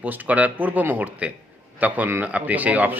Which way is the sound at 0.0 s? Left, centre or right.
Right.